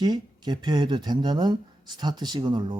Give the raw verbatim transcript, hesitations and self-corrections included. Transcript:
개폐해도 된다는 start signal로.